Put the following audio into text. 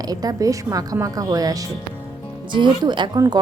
এটা বেশ মাখা মাখা হয়ে আসে। যেহেতু এখন